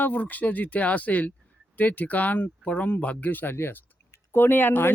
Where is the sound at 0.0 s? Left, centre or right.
Left.